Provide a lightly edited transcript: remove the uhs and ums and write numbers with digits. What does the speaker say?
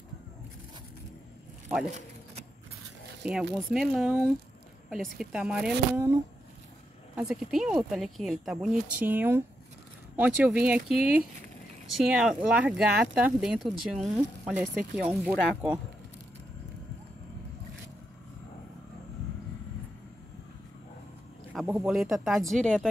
Olha, tem alguns melão. Olha, esse aqui tá amarelando. Mas aqui tem outro, olha aqui, ele tá bonitinho. Ontem eu vim aqui, tinha largata dentro de um. Olha esse aqui, ó, um buraco, ó. A borboleta tá direto.